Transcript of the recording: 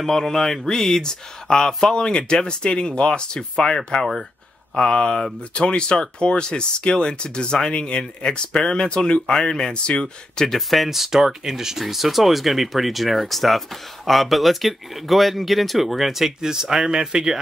Model 9 reads, following a devastating loss to Firepower, Tony Stark pours his skill into designing an experimental new Iron Man suit to defend Stark Industries. So it's always going to be pretty generic stuff. But let's go ahead and get into it. We're going to take this Iron Man figure